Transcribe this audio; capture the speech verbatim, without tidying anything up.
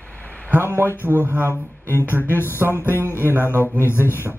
How much we have introduced something in an organization.